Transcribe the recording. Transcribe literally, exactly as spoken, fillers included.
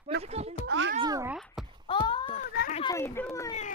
Where's it coming from? Zero. Oh, that's how you do it.